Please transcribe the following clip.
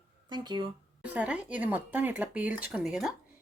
Thank you. చూసారా, ఇది మొత్తం ఇట్లా పీల్చుకుంది కదా.